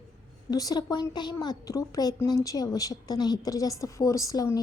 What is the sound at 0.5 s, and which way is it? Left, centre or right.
A woman's voice, centre.